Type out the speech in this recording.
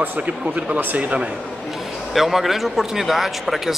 Aqui convido pela ACI também. É uma grande oportunidade para que as